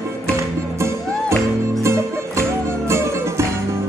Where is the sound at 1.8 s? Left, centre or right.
Right.